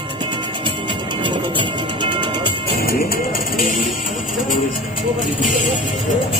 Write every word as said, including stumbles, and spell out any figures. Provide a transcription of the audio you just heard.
ఇది.